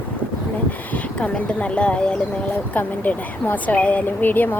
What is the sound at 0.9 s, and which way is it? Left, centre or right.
Speech, left.